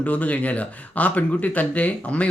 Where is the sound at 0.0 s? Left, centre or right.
Left.